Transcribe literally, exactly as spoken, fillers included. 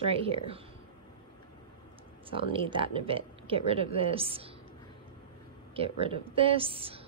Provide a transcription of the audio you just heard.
Right here. So I'll need that in a bit. Get rid of this. Get rid of this.